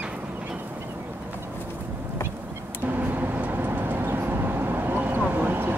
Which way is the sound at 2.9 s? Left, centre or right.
Right.